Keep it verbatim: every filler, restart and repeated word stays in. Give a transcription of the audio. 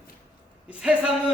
이 세상은.